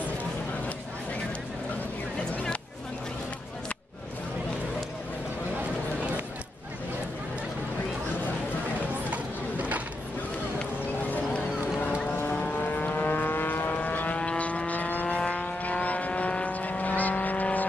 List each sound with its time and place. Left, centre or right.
9.1 s a sound: right
11.1 s boat: left
12.4 s vehicle: left